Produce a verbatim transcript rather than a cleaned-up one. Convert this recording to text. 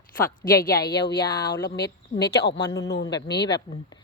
ฝักใหญ่ ๆ ยาวๆ แล้วเม็ดเม็ดจะออกมานูนๆแบบนี้แบบ